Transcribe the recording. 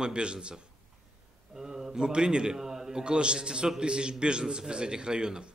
Беженцев. Мы приняли около 600 тысяч беженцев из этих районов.